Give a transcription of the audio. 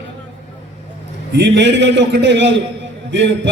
ఈ మేడిగడ్డ ఒక్కటే కాదు, దీని.